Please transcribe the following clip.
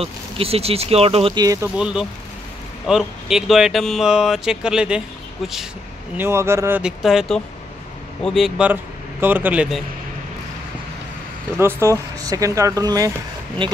किसी चीज़ की ऑर्डर होती है तो बोल दो। और एक दो आइटम चेक कर लेते, कुछ न्यू अगर दिखता है तो वो भी एक बार कवर कर लेते हैं। तो दोस्तों, सेकंड कार्टून में निकला।